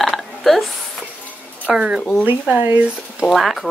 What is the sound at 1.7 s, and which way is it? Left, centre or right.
Speech, right.